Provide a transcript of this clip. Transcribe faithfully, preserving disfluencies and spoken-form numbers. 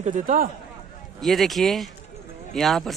देता। ये देखिए यहाँ पर।